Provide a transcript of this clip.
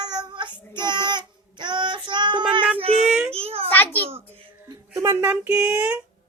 তোমার নাম কি? সাজিদ। তোমার নাম কি?